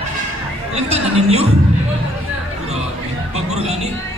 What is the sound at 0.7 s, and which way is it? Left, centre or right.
Speech, centre.